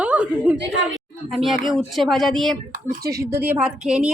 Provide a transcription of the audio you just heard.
আমি আগে উচ্ছে ভাজা দিয়ে, উচ্ছে সিদ্ধ দিয়ে ভাত খেয়ে নিয়ে।